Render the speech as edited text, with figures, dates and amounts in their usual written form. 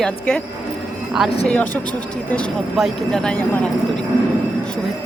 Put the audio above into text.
আজকে। আর সেই অশোক ষষ্ঠীতে সবাইকে জানাই আমার আন্তরিক শুভেচ্ছা।